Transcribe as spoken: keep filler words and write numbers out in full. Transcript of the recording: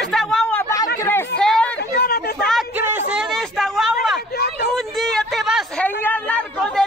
Esta guagua va a crecer, va a crecer esta guagua. Un día te vas a señalar con el